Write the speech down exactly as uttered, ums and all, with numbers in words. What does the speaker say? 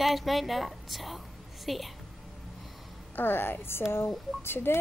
Guys might not, so see ya. Alright, so today.